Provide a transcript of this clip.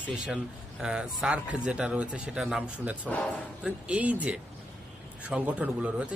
Association, SAARC যেটা রয়েছে সেটা নাম শুনেছ। এই যে সংগঠনগুলো রয়েছে।